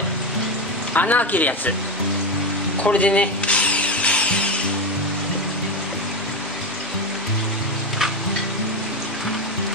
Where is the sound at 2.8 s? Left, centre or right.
Left.